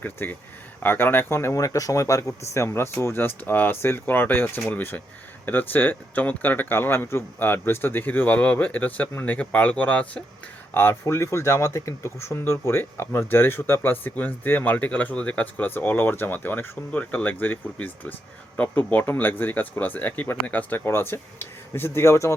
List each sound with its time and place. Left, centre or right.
0.0 s speech: left
1.5 s speech: left; by 10.2 s centre
11.0 s speech: left